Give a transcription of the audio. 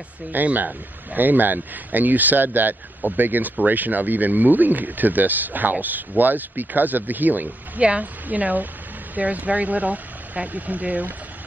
Amen. Yeah. Amen. And you said that a big inspiration of even moving to this house was because of the healing. Yeah, you know, there's very little that you can do.